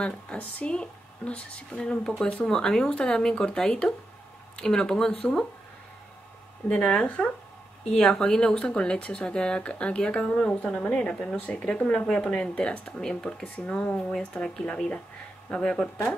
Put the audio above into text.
Así, no sé si ponerle un poco de zumo. A mí me gusta también cortadito y me lo pongo en zumo de naranja. Y a Joaquín le gustan con leche, o sea que aquí a cada uno le gusta una manera, pero no sé, creo que me las voy a poner enteras también, porque si no voy a estar aquí la vida. Las voy a cortar.